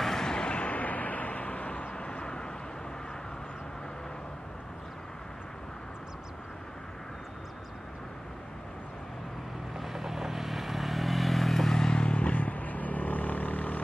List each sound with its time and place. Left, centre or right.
0.0 s vehicle: centre
9.8 s vehicle: centre
11.7 s vehicle: centre; by 13.7 s left